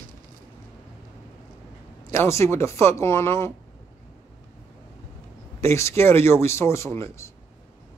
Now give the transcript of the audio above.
Y'all don't see what the fuck going on? They scared of your resourcefulness.